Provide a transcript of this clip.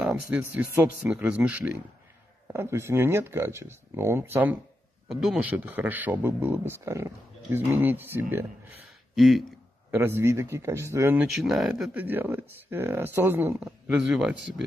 Вследствие собственных размышлений. То есть у него нет качеств, но он сам подумал, что это хорошо бы было бы, скажем, изменить в себе и развить такие качества, и он начинает это делать осознанно, развивать в себе.